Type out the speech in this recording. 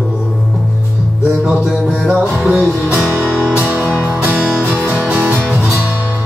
De no tener hambre.